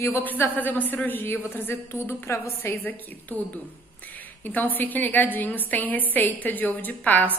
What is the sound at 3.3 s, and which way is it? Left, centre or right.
A woman's voice, left.